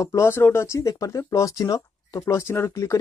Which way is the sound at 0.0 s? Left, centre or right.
Left.